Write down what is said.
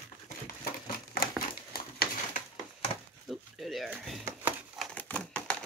Oh, there they are.